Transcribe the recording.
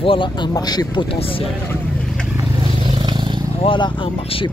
Voilà un marché potentiel. Voilà un marché.